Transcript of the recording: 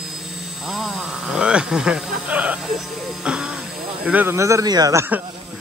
इधर तो नजर नहीं आ रहा।